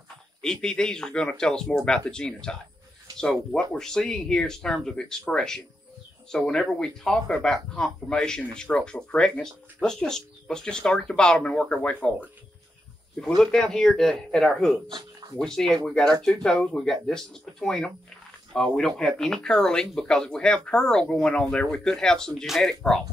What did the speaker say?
EPDs are going to tell us more about the genotype. So what we're seeing here is terms of expression. So whenever we talk about conformation and structural correctness, let's just start at the bottom and work our way forward. If we look down here at our hooves, we see we've got our two toes, we've got distance between them. We don't have any curling, because if we have curl going on there, we could have some genetic problems.